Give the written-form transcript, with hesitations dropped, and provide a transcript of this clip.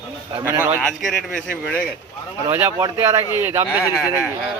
আর মানে এখন আজকে রেট বেশি বেড়ে গেছে। রোজা পড়তে আর কি দাম বেশি দিচ্ছে নাকি? হ্যাঁ।